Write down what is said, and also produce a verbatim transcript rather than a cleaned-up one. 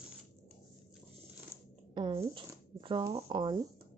and draw on.